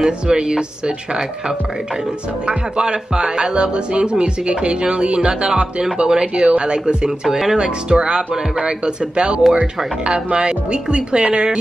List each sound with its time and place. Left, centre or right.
0.0 s speech: right
2.4 s music: right
5.9 s speech: right
6.6 s music: right
7.1 s speech: centre
7.5 s music: right